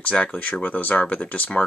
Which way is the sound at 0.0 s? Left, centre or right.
Left.